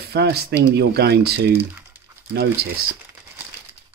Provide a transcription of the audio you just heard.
First thing you're going to notice